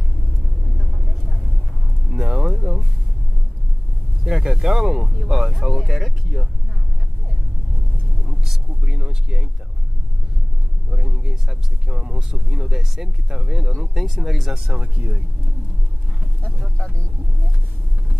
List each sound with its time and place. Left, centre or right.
2.0 s music: centre
4.2 s speech: centre
8.2 s a sound: centre
10.9 s speech: centre
14.5 s speech: right
16.7 s speech: left